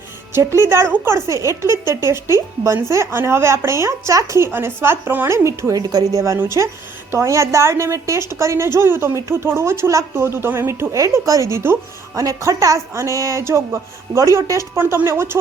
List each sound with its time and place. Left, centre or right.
0.3 s speech: right
4.5 s speech: right
12.1 s speech: right
14.8 s speech: right